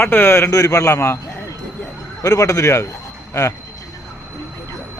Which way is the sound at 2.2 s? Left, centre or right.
Left.